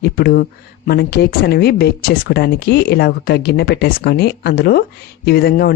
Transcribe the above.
ఇప్పుడు మనం కేక్స్ అనేవి బేక్ చేసుకోవడానికి ఇలా ఒక గిన్నె పెట్టేసుకొని అందులో ఈ విధంగా.